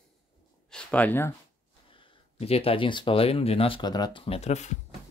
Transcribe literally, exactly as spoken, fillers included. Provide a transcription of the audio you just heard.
Спальня. Где-то один с половиной, двенадцать квадратных метров.